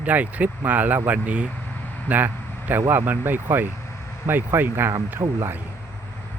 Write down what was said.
ได้คลิปมาแล้ววันนี้ นะ แต่ว่ามันไม่ค่อยงามเท่าไหร่